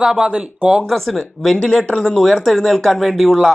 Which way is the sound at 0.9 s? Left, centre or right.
Centre.